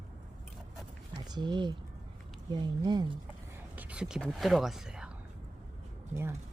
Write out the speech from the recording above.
아직 이 아이는 깊숙이 못 들어갔어요. 그러면.